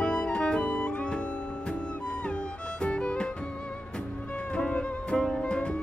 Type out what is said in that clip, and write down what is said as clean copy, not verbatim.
(no speech)